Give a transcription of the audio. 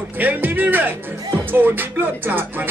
Tell me me right. So all the blood clot man.